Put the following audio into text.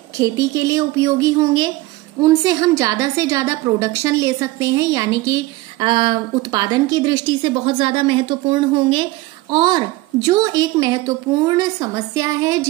खेती के लिए उपयोगी होंगे, उनसे हम ज़्यादा से ज़्यादा प्रोडक्शन ले सकते हैं, यानी कि उत्पादन की दृष्टि से बहुत ज़्यादा महत्वपूर्ण होंगे। और जो एक महत्वपूर्ण समस्या है।